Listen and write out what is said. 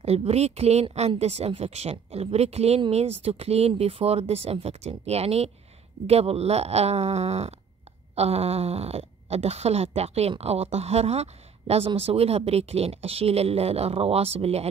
ال pre-clean and disinfection. ال pre-clean means to clean before disinfecting، يعني قبل لا أدخلها التعقيم أو أطهرها لازم أسوي لها pre-clean، أشيل الرواسب اللي.